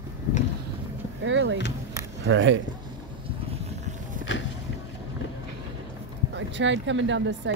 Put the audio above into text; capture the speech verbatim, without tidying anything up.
Early. Right. I tried coming down this side.